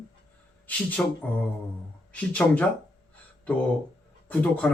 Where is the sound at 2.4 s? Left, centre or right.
Centre.